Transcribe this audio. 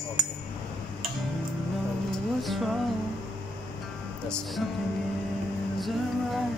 Okay. You know what's wrong. That's it. Something isn't right.